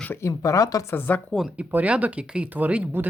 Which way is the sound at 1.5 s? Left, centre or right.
Centre.